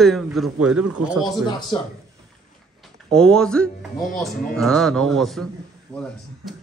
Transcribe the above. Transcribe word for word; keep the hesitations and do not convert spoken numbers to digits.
Emdirib qo'yaylik, bir ko'rsatib Novosi qo'yaylik. Dahshat. Ovozi? Novosi, novosi. Ha, novosi. Bolasi.